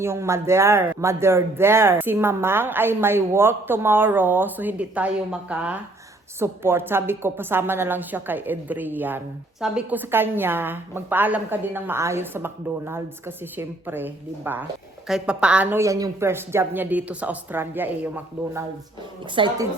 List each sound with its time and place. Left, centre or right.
0.0 s a woman's voice: centre
19.4 s a woman's voice: centre